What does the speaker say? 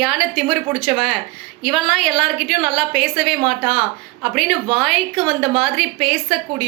திமிரு பிடிச்சவன், இவன்லாம் எல்லார்கிட்டயும் நல்லா பேசவே மாட்டான் அப்படின்னு வாய்க்கு வந்த மாதிரி பேசக்கூடிய.